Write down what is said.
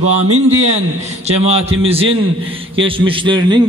Amin diyen cemaatimizin geçmişlerinin.